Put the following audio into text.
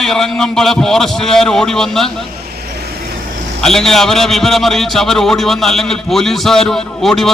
ഇറങ്ങുമ്പോൾ ഫോറസ്റ്റുകാർ ഓടി വന്ന്, അല്ലെങ്കിൽ അവരെ വിവരമറിയിച്ച് അവർ ഓടി വന്ന്, അല്ലെങ്കിൽ പോലീസുകാർ ഓടി.